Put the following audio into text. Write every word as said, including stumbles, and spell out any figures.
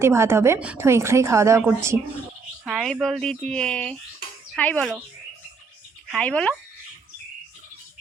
ভাত হবে, তো এগুলোই খাওয়া দাওয়া করছি। হাই বল দিজিয়ে, হাই বলো, হাই বলো।